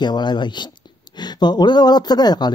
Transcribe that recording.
笑えばいい。まあ、俺が笑ってたぐらいだからね。